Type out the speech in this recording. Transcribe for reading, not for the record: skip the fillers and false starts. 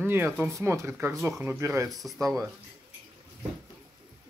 Нет, он смотрит, как Зохан убирает со стола.